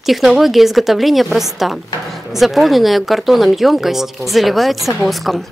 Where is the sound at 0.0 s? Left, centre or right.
Centre.